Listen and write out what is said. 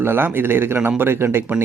கொள்ளலாம். இதில் இருக்கிற நம்பரை கான்டாக்ட் பண்ணி.